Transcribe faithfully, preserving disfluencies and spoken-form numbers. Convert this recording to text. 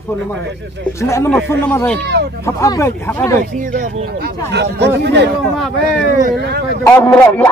Phone number. Sini nomor phone number saya. Hap abai, hap abai. Om.